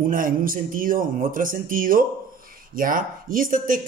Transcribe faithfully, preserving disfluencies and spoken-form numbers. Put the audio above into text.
Una en un sentido, en otro sentido, ¿ya? Y esta tecla